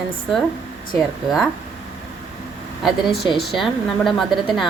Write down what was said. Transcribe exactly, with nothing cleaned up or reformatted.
Essence ചേർക്കുക. അതിനുശേഷം നമ്മുടെ മധുരത്തിന്.